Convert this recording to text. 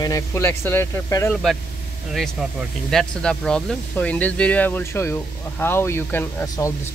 When I full accelerator pedal, but race not working. That's the problem. So in this video I will show you how you can solve this.